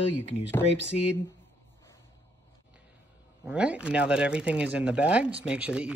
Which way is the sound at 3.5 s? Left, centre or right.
Centre.